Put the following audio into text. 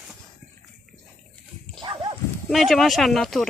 Mergem așa în natură.